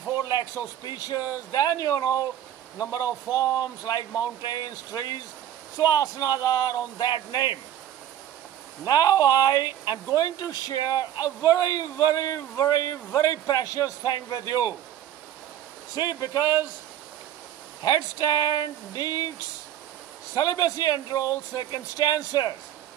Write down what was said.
4 lakhs of species, then you know number of forms like mountains, trees. So asanas are on that name. Now I am going to share a very, very, very, very precious thing with you. See, because headstand needs celibacy and all circumstances.